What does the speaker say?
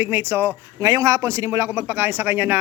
Mate. So, ngayong hapon, sinimulan ko magpakain sa kanya.